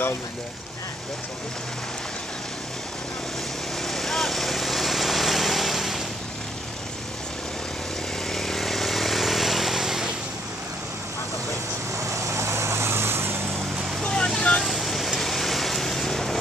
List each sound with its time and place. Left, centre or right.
3.8 s vehicle: centre
8.3 s vehicle: centre
12.0 s vehicle: right
14.0 s vehicle: centre
14.6 s vehicle: centre